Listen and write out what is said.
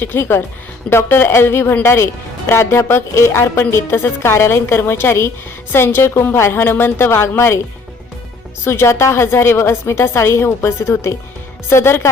Chikhlikar, doctor LV Bhandare, प्राध्यापक AR Pandit तसंच कार्यालयीन कर्मचारी संजय कुंभार, हनुमंत वाघमारे, सुजाता हजारे व अस्मिता साळी हे उपस्थित होते. सदर.